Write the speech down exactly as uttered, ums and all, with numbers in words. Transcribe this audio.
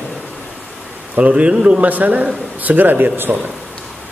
Kalau dirundung masalah, segera dia ke sholat.